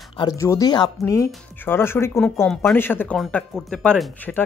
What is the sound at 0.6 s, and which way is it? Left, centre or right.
Speech, left.